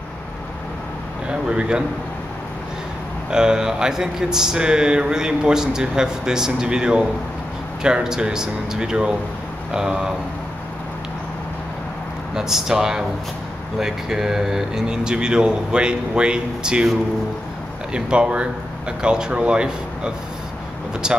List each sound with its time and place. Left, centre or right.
1.5 s speech: centre
3.3 s speech: centre
12.4 s speech: centre
17.9 s speech: centre